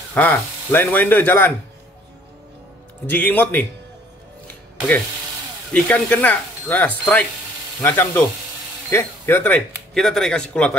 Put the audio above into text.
Ha, line winder jalan. Jigging mode ni. Okey. Ikan kena, strike. Macam tu. Okey, kita try. Kita try kasih keluar.